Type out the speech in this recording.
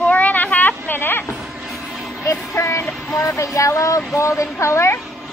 4.5 minutes. It's turned more of a yellow golden color.